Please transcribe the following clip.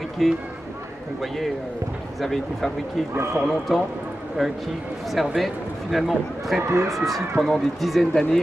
On voyait qu'ils avaient été fabriqués il y a fort longtemps, qui servaient finalement très peu, ceci pendant des dizaines d'années.